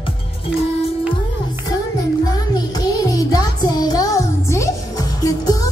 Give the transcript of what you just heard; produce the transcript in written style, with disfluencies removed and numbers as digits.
난 몰랐어 내 맘이 이리 다채로운지. 내 꿈.